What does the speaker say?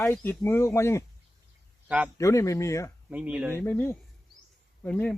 ติดมือออกมายัง ครับ เดี๋ยวนี้ไม่มีอะ ไม่มีเลย ไม่มี ไม่มี